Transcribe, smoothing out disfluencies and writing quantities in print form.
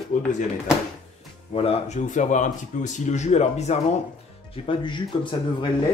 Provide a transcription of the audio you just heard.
Au deuxième étage. Voilà, je vais vous faire voir un petit peu aussi le jus. Alors bizarrement, j'ai pas du jus comme ça devrait l'être.